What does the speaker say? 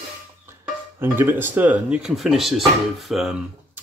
And give it a stir. And you can finish this with